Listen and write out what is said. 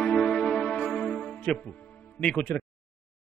చెప్పు, నీకొచ్చిన.